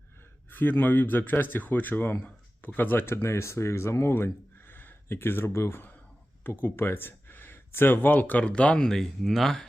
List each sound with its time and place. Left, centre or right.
0.5 s speech: left; by 9.6 s centre